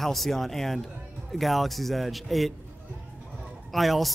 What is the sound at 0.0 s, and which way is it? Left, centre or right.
Speech, centre.